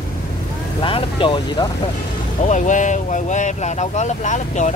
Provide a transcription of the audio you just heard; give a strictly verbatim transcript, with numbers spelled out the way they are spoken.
Lá lấp chồi gì đó. Ở ngoài quê, ngoài quê em là đâu có lớp lá lớp chồi.